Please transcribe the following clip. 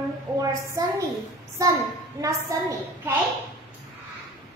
Or sunny, sun, not sunny, okay?